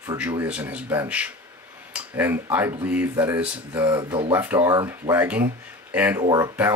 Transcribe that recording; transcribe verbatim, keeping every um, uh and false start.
for Julius and his bench. And I believe that is the, the left arm lagging and or a balance.